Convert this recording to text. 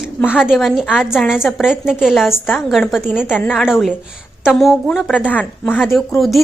महादेवांनी आत जाण्याचा प्रयत्न केला असता गणपतीने त्यांना अडवले. तमोगुण प्रधान महादेव क्रोधित.